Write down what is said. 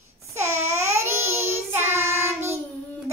సరి సాని.